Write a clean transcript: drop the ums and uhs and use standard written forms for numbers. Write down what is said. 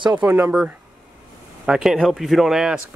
Cell phone number. I can't help you if you don't ask.